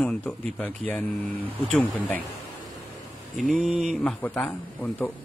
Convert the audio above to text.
Untuk di bagian ujung genteng. Ini mahkota untuk